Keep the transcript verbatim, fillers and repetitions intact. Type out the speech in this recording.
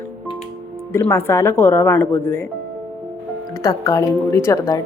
ഇതിൽ മസാല കുറവാണ് പൊതുവേ. ഒരു തക്കാളിയും കൂടി ചെറുതായിട്ട്.